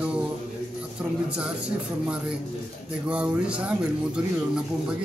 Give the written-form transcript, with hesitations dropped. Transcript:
A trombizzarsi e formare dei coaguli di sangue. Il motorino è una pompa che